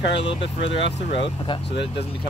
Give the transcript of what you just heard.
Car a little bit further off the road, so that it doesn't become